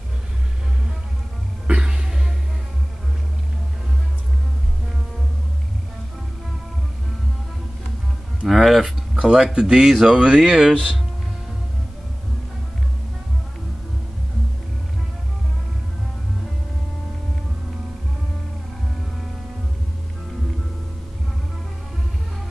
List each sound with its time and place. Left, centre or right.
1.7 s music: centre
8.5 s speech: centre